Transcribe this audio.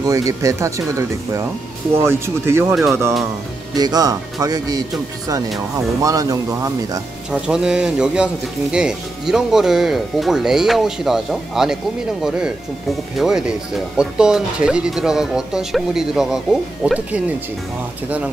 그리고 여기 베타 친구들도 있고요. 와, 이 친구 되게 화려하다. 얘가 가격이 좀 비싸네요. 한 5만원 정도 합니다. 자, 저는 여기 와서 느낀 게 이런 거를 보고 레이아웃이라 하죠. 안에 꾸미는 거를 좀 보고 배워야 되겠어요. 어떤 재질이 들어가고 어떤 식물이 들어가고 어떻게 했는지. 와, 대단한.